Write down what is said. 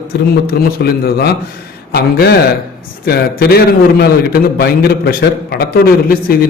திரும்ப திரும்ப சொல்லியிருந்தது தான். அங்கே திரையரங்கு உரிமையாளர்கிட்ட இருந்து பயங்கர ப்ரெஷர். படத்தோட ரிலீஸ் தேதி.